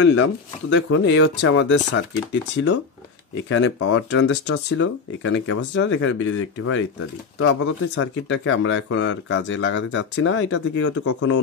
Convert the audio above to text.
নিলাম। তো দেখুন, এই হচ্ছে আমাদের সার্কিটটি ছিল, এখানে পাওয়ার ট্রানজিস্টর ছিল, এখানে ক্যাপাসিটর, এখানে ব্রিজ রেকটিফায়ার ইত্যাদি। তো আপাতত এই সার্কিটটাকে আমরা এখন আর কাজে লাগাতে চাচ্ছি না, এটা থেকে হয়তো কখনো।